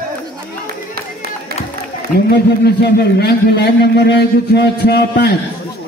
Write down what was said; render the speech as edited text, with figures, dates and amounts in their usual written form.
Number थप्न सफल रामखोला, number रहेको छ 6-5।